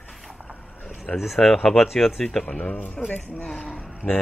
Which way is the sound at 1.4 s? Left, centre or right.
Centre.